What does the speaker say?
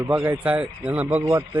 बघायचं आहे, ज्यांना बघू वाटतं.